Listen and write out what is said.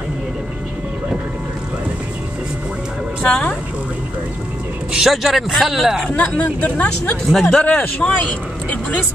ها؟ الشجر مخلع. ما قدرناش ندخل. نقدرش. مي البوليس.